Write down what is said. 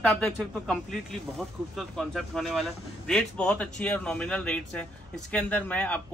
आप देख सकते हो कंप्लीटली बहुत खूबसूरत कॉन्सेप्ट होने वाला है। रेट्स बहुत अच्छी है और नॉमिनल रेट्स है। इसके अंदर मैं आपको।